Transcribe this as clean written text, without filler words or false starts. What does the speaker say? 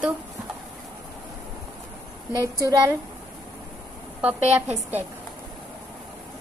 Natural papaya face pack.